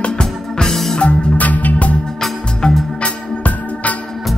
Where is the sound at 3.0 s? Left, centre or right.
Left.